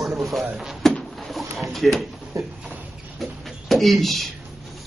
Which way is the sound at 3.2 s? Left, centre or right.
Centre.